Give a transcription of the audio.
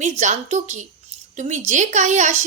मी जाणतो की तुम्ही जे काही.